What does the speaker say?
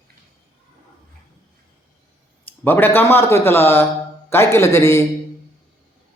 बाबड्या, का मारतोय त्याला? काय केलं त्याने?